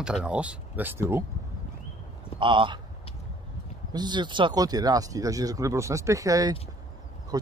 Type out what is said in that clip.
Trenos ve stylu. A myslím si, že třeba kolem 11, takže řeknu, prostě nespěchej, choď.